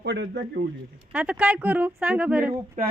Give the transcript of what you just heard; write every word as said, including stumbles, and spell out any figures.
पडत जा की उडी. आता काय करू सांगा बरं. उपटा.